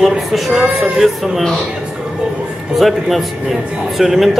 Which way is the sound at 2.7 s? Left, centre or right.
Centre.